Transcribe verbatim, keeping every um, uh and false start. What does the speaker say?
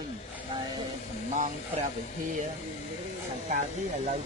ដែលសំណង់ព្រះវិហារខាងកើតនេះឥឡូវ។